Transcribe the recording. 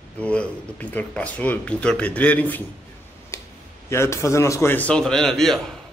Do pintor que passou, do pintor pedreiro, enfim. E aí eu tô fazendo umas correções, tá vendo ali, ó?